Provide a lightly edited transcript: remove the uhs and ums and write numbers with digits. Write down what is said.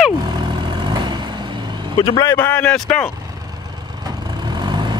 Put your blade behind that stump.